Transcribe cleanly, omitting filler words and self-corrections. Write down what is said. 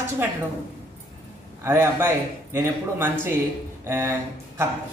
ఖర్చు పెట్టడు. అరే అబ్బాయి, నేను ఎప్పుడు మంచి.